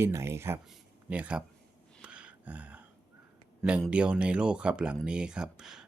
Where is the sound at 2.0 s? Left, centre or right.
Centre.